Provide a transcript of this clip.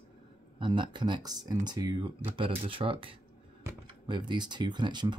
and that connects into the bed of the truck with these two connection